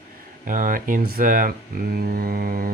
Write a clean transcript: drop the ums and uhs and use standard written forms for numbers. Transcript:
In the